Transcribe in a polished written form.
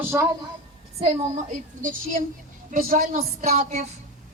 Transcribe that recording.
Жаль, цей момент вночі безжально стратив.